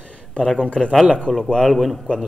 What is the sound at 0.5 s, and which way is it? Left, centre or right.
Speech, left.